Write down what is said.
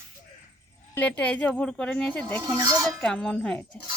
প্লেটে এই যে উবুড় করে নিয়েছি, দেখে নেবো যে কেমন হয়েছে।